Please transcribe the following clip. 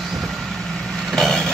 (no speech)